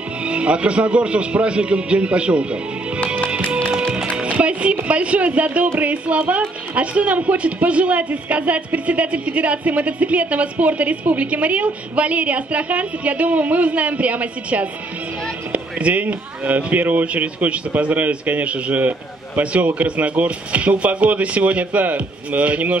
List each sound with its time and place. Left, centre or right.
0.2 s a man's voice: right
4.2 s music: right
4.8 s speech: right